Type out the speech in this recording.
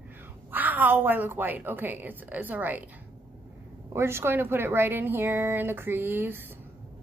Wow, I look white. Okay, it's all right. We're just going to put it right in here in the crease.